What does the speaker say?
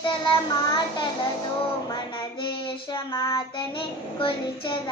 మాటలతో మన దేశమాతని కొలిచెదా.